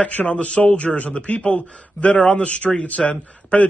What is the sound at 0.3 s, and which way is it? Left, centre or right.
A man's voice, left.